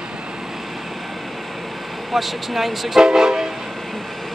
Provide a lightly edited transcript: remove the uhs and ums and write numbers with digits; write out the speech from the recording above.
Watch 69 64.